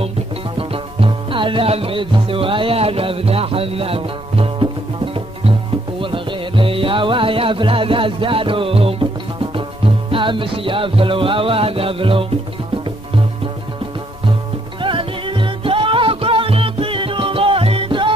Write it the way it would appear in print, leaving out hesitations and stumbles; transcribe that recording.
أنا متسوايا نبدا حمام والغير يا ويا فلا ذا زالو أمشي يا فلوا وذا فلو.